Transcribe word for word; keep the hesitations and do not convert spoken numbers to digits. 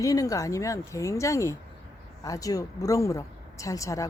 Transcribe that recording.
걸리는 거 아니면 굉장히 아주 무럭무럭 잘 자라고.